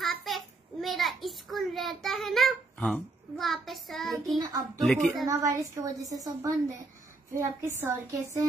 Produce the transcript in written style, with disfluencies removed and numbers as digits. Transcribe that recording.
पे मेरा स्कूल रहता है ना, हाँ, वहाँ पे सब। लेकिन अब तो कोरोना वायरस की वजह से सब बंद है, फिर आपके सर कैसे?